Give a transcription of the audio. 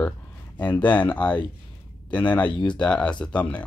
And then I used that as the thumbnail.